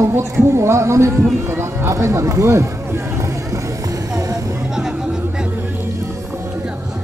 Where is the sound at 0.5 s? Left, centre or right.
Right.